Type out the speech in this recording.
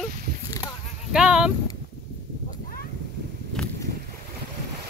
Come.